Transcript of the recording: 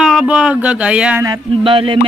Mga kabuhaghag, ayan, at bale.